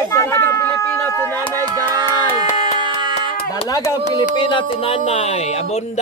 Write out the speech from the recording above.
Dalagang Pilipinas si Nanay, guys. Dalagang Pilipinas si Nanay. Abunda.